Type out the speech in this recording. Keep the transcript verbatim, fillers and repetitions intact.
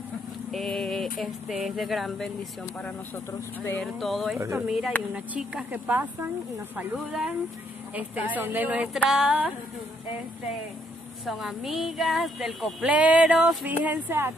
Eh, este es de gran bendición para nosotros ver todo esto. Mira, hay unas chicas que pasan y nos saludan. Este, son de nuestra, este, son amigas del coplero. Fíjense.